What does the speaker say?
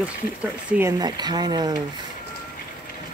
You'll start seeing that kind of